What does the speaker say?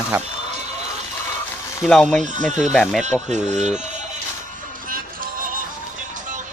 นะครับ ที่เราไม่ซื้อแบบเม็ดก็คือ